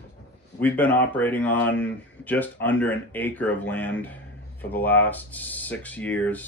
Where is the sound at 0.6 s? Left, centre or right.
Centre.